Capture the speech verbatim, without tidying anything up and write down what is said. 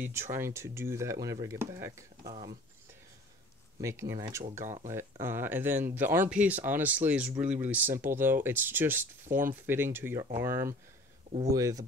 Trying to do that whenever I get back, um, making an actual gauntlet. Uh, and then the arm piece, honestly, is really, really simple, though. It's just form-fitting to your arm with